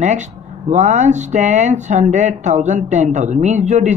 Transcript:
Next ones, tens, hundred, thousand, 10,000 means जो।